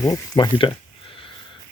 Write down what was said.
বাকিটা।